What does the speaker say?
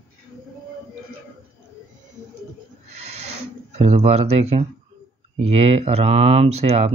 फिर दोबारा देखें, ये आराम से आप।